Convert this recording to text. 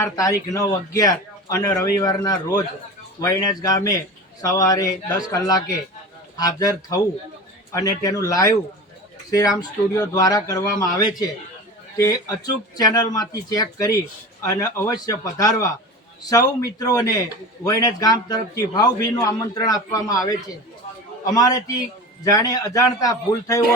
તારીખ 9/11 અને રવિવારના રોજ વૈણજ ગામે સવારે 10 કલાકે હાજર થવું અને તેનું લાઈવ શ્રીરામ સ્ટુડિયો દ્વારા કરવામાં આવે છે. તે અચૂક ચેનલમાંથી ચેક કરી અને અવશ્ય પધારવા સૌ મિત્રોને વૈણજ ગામ તરફથી ભાવભીનું આમંત્રણ આપવામાં આવે છે. અમારેથી જાણે અજાણતા ભૂલ થઈ હોય.